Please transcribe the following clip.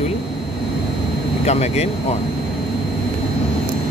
Will become again on.